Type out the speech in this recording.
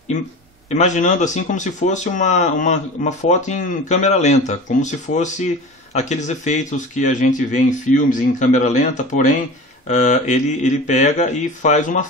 Imaginando assim como se fosse uma foto em câmera lenta, como se fosse aqueles efeitos que a gente vê em filmes em câmera lenta, porém ele pega e faz uma